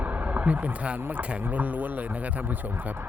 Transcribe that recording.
นี่เป็นธารน้ำแข็งล้วนๆเลยนะครับท่านผู้ชมครับ